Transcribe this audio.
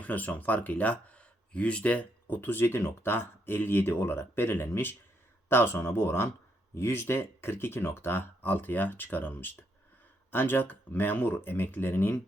Enflasyon farkıyla %37,57 olarak belirlenmiş. Daha sonra bu oran %42,6'ya çıkarılmıştı. Ancak memur emeklilerinin